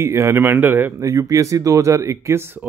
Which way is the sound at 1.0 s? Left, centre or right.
Right.